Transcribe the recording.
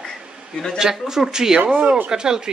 You know jackfruit tree? Oh, kathal tree.